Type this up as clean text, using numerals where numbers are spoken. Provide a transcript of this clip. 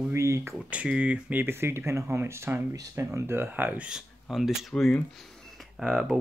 Week or two, maybe three, depending on how much time we spent on the house, on this room. But